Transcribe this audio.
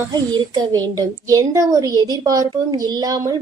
இருக்க வேண்டும். எந்த ஒரு எதிர்பார்ப்பும் இல்லாமல்.